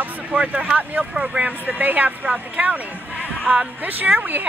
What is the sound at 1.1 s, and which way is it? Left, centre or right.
Speech, centre.